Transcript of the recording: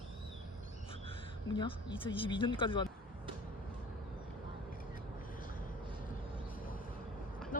뭐냐? 2022년까지 왔.